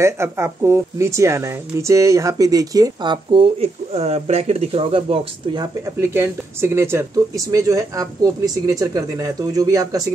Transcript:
अब आपको नीचे आना है। नीचे यहाँ पे देखिए आपको एक ब्रैकेट दिख रहा होगा बॉक्स, तो यहाँ पे एप्लीकेंट सिग्नेचर, तो इसमें जो है आपको अपनी सिग्नेचर कर देना है। तो जो भी आपका